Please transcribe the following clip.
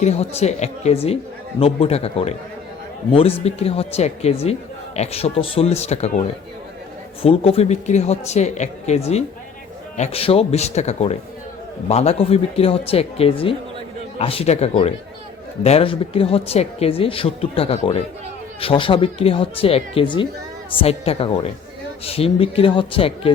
বিক্রি হচ্ছে 1 কেজি 90 টাকা করে। মরিচ বিক্রি হচ্ছে 1 কেজি 140 টাকা করে। ফুলকপি বিক্রি হচ্ছে 1 কেজি 120 টাকা করে। বাঁধাকপি বিক্রি হচ্ছে 1 কেজি 80 টাকা করে। ঢেঁড়স বিক্রি হচ্ছে 1 কেজি 70 টাকা করে। শসা বিক্রি হচ্ছে 1 কেজি 60 টাকা করে। শিম বিক্রি হচ্ছে 1 কেজি।